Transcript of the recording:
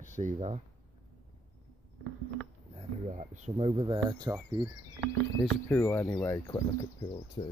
See that? Right, there's some over there topping. Here's a pool anyway, quick look at pool 2.